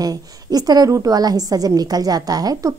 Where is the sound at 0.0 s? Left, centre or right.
Right.